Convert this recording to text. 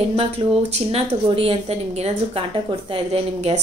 ಹೆಣ್ಮಕ್ಳು ಚಿನ್ನ ತಗೊಳ್ಳಿ ಅಂತ ನಿಮ್ಗೇನಾದರೂ ಕಾಟ ಕೊಡ್ತಾ ಇದ್ರೆ ನಿಮಗೆ.